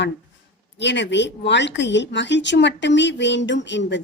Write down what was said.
எனவே வாழ்க்கையில் மகிழ்ச்சி மட்டுமே வேண்டும் என்பது.